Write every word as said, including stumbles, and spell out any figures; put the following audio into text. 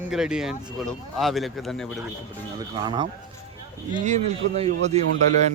ഇൻഗ്രീഡിയൻസുകളും ആ വിലക്ക് തന്നെ ഇവിടെ വിൽക്കപ്പെടുന്നത് കാണാം. ഈ നിൽക്കുന്ന യുവതി ഉണ്ടല്ലോ.